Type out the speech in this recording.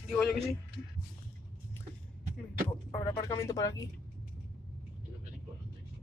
Digo yo que sí. Habrá aparcamiento por aquí.